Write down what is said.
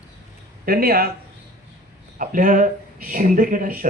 त्यांनी आज आपल्या शिंदखेडा शहर.